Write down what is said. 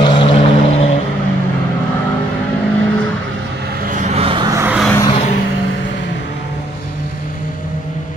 (no speech)